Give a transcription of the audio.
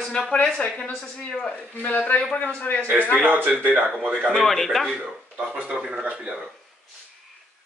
Si no es por eso, es que no sé si lleva... Me la traigo porque no sabía si Estilo ochentera, como decadente, Muy bonita. Perdido. Te has puesto lo primero que has pillado.